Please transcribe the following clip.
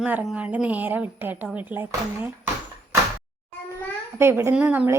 ഇറങ്ങാണ്ട് നേരെ വിട്ടു കേട്ടോ വീട്ടിലേക്ക് തന്നെ. അപ്പോൾ ഇവിടുന്ന് നമ്മൾ